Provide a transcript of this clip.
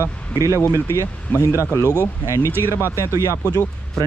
Grill है वो मिलती है, महिंद्रा का लोगो। एंड नीचे की तरफ आते हैं तो ये आपको जो फ्रंट